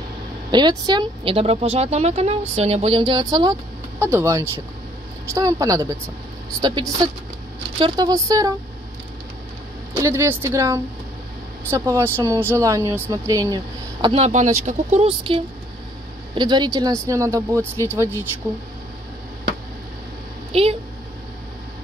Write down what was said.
Привет всем и добро пожаловать на мой канал. Сегодня будем делать салат одуванчик. Что нам понадобится? 150 тертого сыра или 200 грамм. Все по вашему желанию, усмотрению. Одна баночка кукурузки. Предварительно с нее надо будет слить водичку. И